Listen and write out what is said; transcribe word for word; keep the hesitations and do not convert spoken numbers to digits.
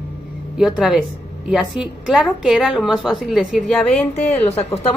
Y otra vez. Y así, claro que era lo más fácil decir, ya vente, los acostamos.